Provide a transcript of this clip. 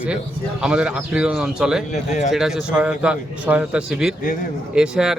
আমাদের আখেরিগঞ্জ অঞ্চলে, সেটা হচ্ছে সহায়তা শিবির। এসআর।